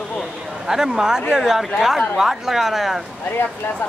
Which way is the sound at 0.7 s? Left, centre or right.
Centre.